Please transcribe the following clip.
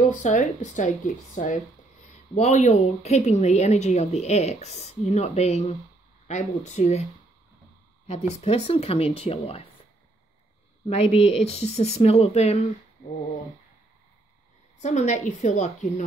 Also bestow gifts. So while you're keeping the energy of the ex, you're not being able to have this person come into your life. Maybe it's just the smell of them, or someone that you feel like you know.